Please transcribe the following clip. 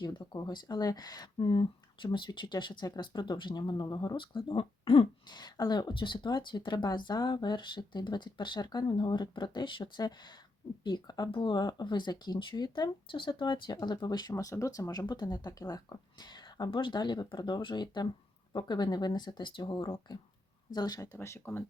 До когось, але чомусь відчуття, що це якраз продовження минулого розкладу. Але оцю ситуацію треба завершити. 21 аркан, він говорить про те, що це пік. Або ви закінчуєте цю ситуацію, але по вищому суду це може бути не так і легко. Або ж далі ви продовжуєте, поки ви не винесете з цього уроки. Залишайте ваші коментарі.